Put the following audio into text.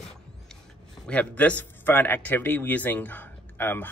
We have this fun activity using